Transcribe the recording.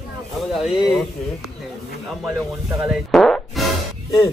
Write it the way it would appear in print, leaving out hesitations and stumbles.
An bɛ ka ee. An maliyɛn kɔni tagala ye.